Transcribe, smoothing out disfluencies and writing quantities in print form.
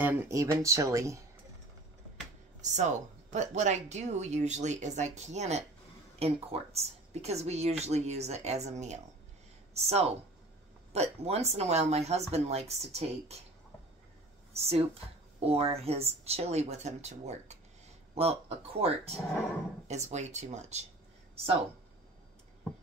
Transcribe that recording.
And even chili. So, but what I do usually is I can it in quarts because we usually use it as a meal. So, but once in a while my husband likes to take soup or his chili with him to work. Well, a quart is way too much. So,